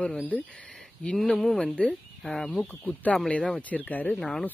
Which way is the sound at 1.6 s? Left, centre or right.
Left.